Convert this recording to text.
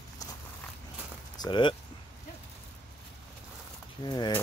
Is that it? Yep. Okay.